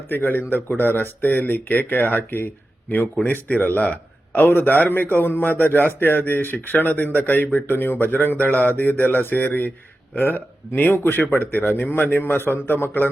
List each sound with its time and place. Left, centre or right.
0.1 s a man's voice: left
3.8 s a man's voice: left